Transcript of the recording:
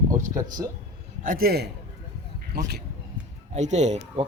Outskirts. అయితే okay, అయితే.